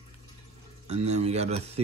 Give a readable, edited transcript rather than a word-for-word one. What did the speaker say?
And then we got a